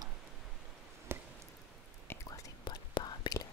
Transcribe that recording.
È quasi impalpabile.